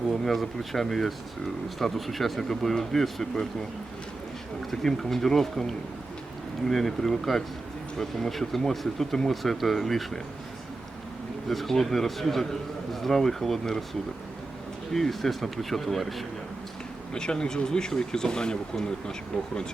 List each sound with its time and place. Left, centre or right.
0.1 s speech: centre
4.7 s speech: centre
11.4 s speech: centre
14.9 s speech: centre
17.2 s speech: centre